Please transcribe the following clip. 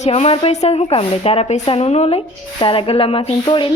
અમારા પૈસા શું કામ લે? તારા પૈસાનું ન લે? તારા ગલ્લામાંથી તોડી.